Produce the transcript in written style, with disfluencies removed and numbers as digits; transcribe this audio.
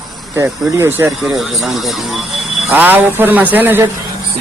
કે video share કર્યો છે, વાંધો નહીં. આ ઓફરમાં છે ને શેઠ?